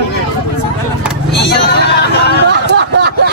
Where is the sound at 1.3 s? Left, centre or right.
Left.